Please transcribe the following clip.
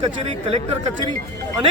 કચેરી, કલેક્ટર કચેરી અને